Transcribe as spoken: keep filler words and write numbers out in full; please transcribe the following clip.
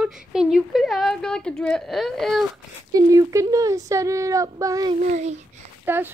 And you can act like a drill. Then you can uh, set it up by nine. That's.